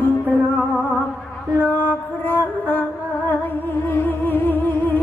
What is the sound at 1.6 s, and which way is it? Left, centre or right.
Music, left.